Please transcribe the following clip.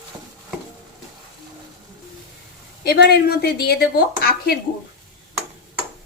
এবার এর মধ্যে দিয়ে দেব আখের গুড়।